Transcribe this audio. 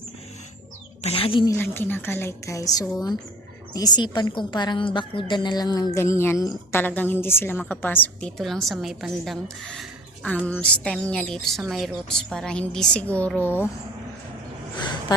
Palagi nilang kinakalaykay. So, naisipan kong parang bakudan na lang ng ganyan. Talagang hindi sila makapasok dito lang sa may bandang stem niya dito sa may roots para hindi siguro.